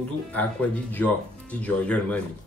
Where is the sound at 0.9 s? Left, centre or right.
Centre.